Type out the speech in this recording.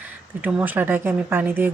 তো একটু মশলাটাকে আমি পানি দিয়ে।